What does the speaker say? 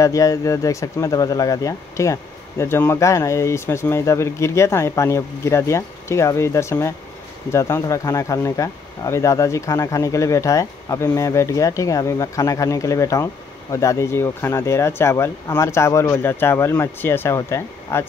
दिया, इधर देख सकते हैं मैं दरवाज़ा लगा दिया, ठीक है। इधर जो मग्गा है ना, ये इसमें से मैं इधर गिर गया था, ये पानी अब गिरा दिया, ठीक है। अभी इधर से मैं जाता हूँ थोड़ा खाना खाने का। अभी दादाजी खाना खाने के लिए बैठा है, अभी मैं बैठ गया, ठीक है। अभी मैं खाना खाने के लिए बैठा हूँ और दादी जी को खाना दे रहा है। चावल, हमारा चावल बोलता है, चावल मच्छी ऐसा होता है। आज।